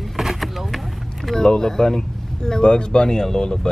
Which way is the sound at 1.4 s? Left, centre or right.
Centre.